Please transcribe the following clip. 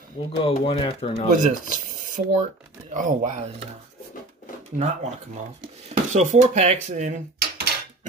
We'll go one after another. Was it 4? Oh, wow. Not want to come off. So 4 packs in.